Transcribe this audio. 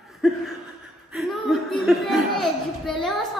Nu te înțelegi, pe Leo.